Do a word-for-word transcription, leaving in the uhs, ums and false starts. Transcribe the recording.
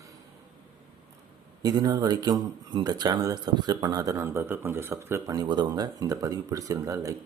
இது நாள் வரைக்கும் இந்த சேனலை சப்ஸ்கிரைப் பண்ணாத நண்பர்கள் கொஞ்சம் சப்ஸ்கிரைப் பண்ணி உதவுங்க. இந்த பதிவு பிடிச்சிருந்தால் லைக்.